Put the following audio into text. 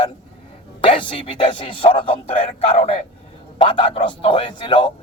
দেশি বিদেশি ষড়যন্ত্রের কারণে বাধাগ্রস্ত হয়েছিল।